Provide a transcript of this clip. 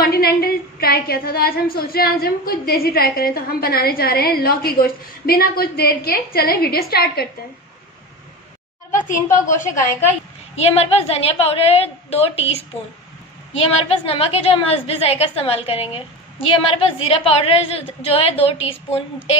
Continental try किया था, तो आज हम सोच रहे हैं आज हम कुछ देसी ट्राई करें। तो हम बनाने जा रहे हैं लौकी गोश्त। बिना कुछ देर के चलें वीडियो स्टार्ट करते हैं। हमारे पास 3 पाव गोश्त है गाय का। ये हमारे पास धनिया पाउडर है 2 टीस्पून। ये हमारे पास नमक है जो हम हस्बे ज़ायका इस्तेमाल करेंगे। ये हमारे पास ज़ीरा पाउडर है जो है 2 टीस्पून।